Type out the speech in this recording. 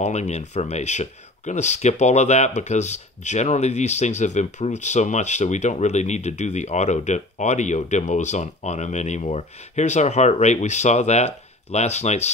Calling information. We're going to skip all of that because generally these things have improved so much that we don't really need to do the audio demos on them anymore. Here's our heart rate. We saw that last night.